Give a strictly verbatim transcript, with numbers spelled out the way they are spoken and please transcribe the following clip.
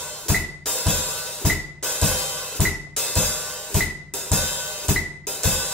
(no speech)